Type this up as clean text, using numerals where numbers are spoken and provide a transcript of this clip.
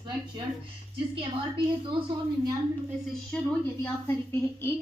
Sweat shirt जिसकी MRP है 299 रुपए से शुरू। यदि आप खरीदते हैं एक।